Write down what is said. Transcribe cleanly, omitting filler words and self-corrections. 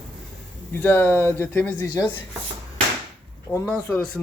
Güzelce temizleyeceğiz. Ondan sonrasında